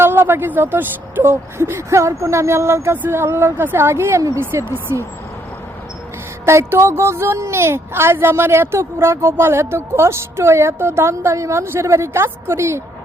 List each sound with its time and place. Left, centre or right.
0.0 s a woman's voice: right
1.2 s a woman's voice: right
6.4 s a woman's voice: right